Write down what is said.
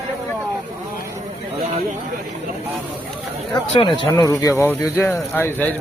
196 રૂપિયા ભાવ થયો છે. આ સાઈઝ.